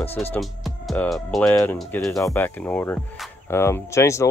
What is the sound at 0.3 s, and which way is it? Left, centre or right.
Speech, centre.